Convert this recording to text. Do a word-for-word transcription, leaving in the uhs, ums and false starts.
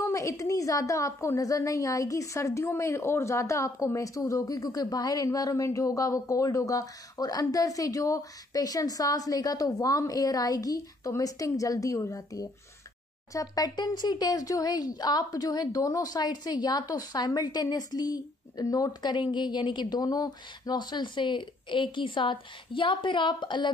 में इतनी ज़्यादा आपको नज़र नहीं आएगी, सर्दियों में और ज़्यादा आपको महसूस होगी क्योंकि बाहर एनवायरनमेंट जो होगा वो कोल्ड होगा और अंदर से जो पेशेंट सांस लेगा तो वार्म एयर आएगी तो मिस्टिंग जल्दी हो जाती है। अच्छा, पेटेंसी टेस्ट जो है आप जो है दोनों साइड से या तो साइमल्टेनियसली नोट करेंगे, यानी कि दोनों नॉस्ट्रल से एक ही साथ, या फिर आप अलग।